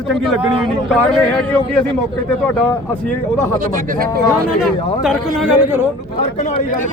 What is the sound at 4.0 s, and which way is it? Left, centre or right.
Speech, right.